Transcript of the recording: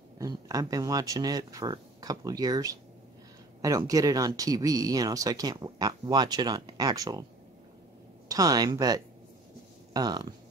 And I've been watching it for a couple of years. I don't get it on TV, you know, so I can't watch it on actual time, but